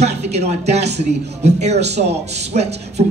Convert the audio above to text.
Traffic and audacity with aerosol sweat from.